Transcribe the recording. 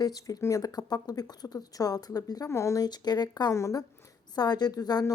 Streç film ya da kapaklı bir kutuda da çoğaltılabilir ama ona hiç gerek kalmadı. Sadece düzenli.